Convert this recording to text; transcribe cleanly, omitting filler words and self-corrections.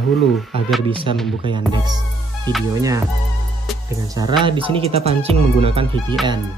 Dahulu agar bisa membuka Yandex videonya. Dengan cara di sini kita pancing menggunakan VPN.